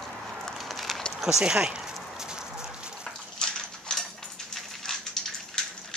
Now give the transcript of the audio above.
Go say hi.